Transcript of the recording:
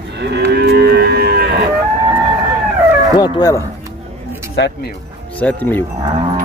Quanto ela? 7 mil. 7 mil.